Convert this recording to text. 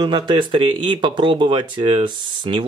На тестере и попробовать с него.